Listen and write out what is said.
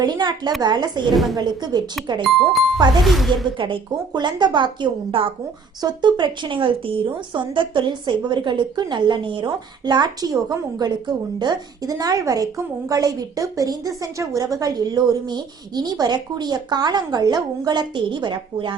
வெளிநாட்டில் வேலை செய்கிறவங்களுக்கு வெற்றி கிடைக்கும், பதவி உயர்வு கிடைக்கும், குழந்தை பாக்கியம் உண்டாகும், சொத்து பிரச்சனைகள் தீரும், சொந்த தொழில் செய்பவர்களுக்கு நல்ல நேரம், லாட்ரி யோகம் உங்களுக்கு உண்டு. இது நாள் வரைக்கும் உங்களை விட்டு பிரிந்து சென்ற உறவுகள் எல்லோருமே இனி வரக்கூடிய காலங்களில் உங்களை தேடி வரப்போறாங்க.